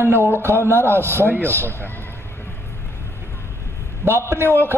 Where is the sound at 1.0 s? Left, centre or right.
Right.